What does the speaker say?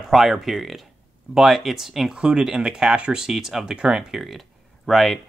Prior period, but it's included in the cash receipts of the current period, right?